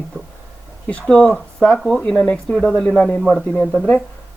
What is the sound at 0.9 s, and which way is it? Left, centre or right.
Speech, centre.